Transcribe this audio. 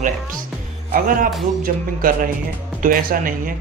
Wraps. अगर आप रोप jumping कर रहे हैं तो ऐसा नहीं है।